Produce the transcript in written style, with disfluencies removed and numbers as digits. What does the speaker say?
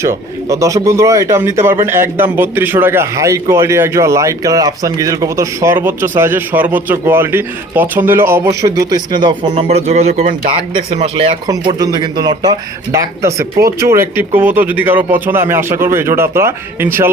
তো দর্শক বন্ধুরা, এটা আপনি নিতে পারবেন একদম 3200 টাকা। হাই কোয়ালিটি একজোড়া লাইট কালার আফসান গিজেল কবুতর, সর্বোচ্চ সাইজের সর্বোচ্চ কোয়ালিটি। পছন্দ হলে অবশ্যই দ্রুত স্ক্রিনে দেওয়া ফোন নম্বরে যোগাযোগ করবেন। ডাক দেখছেন আসলে এখন পর্যন্ত কিন্তু নটটা ডাকতেছে, প্রচুর অ্যাক্টিভ কবুতর। যদি কারো পছন্দ, আমি আশা করবো এই জোড়া আপনারা ইনশাল্লাহ।